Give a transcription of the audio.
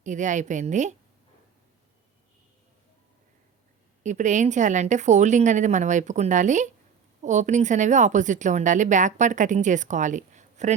ఇదే అయిపోయింది. ఇప్పుడు ఏం చేయాలంటే ఫోల్డింగ్ అనేది మన వైపుకు ఉండాలి, ఓపెనింగ్స్ అనేవి ఆపోజిట్లో ఉండాలి. Back part cutting చేసుకోవాలి.